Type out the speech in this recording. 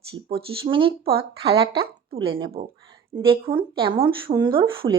25 minute পর থালাটা তুলে নেব। দেখুন কেমন সুন্দর ফুলে।